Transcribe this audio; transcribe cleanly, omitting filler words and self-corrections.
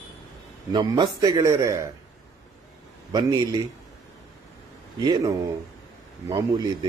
ನಮಸ್ತೆ ಗೆಳೆಯರೆ, ಬನ್ನಿ ಇಲ್ಲಿ. ಏನು ಮಾಮೂಲಿ.